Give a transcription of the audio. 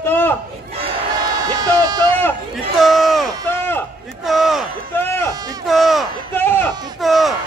있다! 있다 없다! 있다! 있다! 있다! 있다! 있다! 있다! 있다!